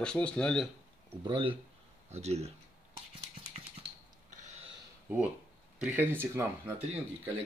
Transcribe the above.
Прошло, сняли, убрали, одели. Вот. Приходите к нам на тренинги, коллега.